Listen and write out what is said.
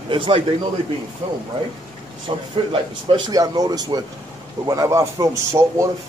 It's like they know they're being filmed, right? Some fish, like especially I notice whenever I film saltwater.